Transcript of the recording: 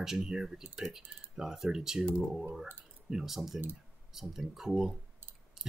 Margin here, we could pick 32 or something cool.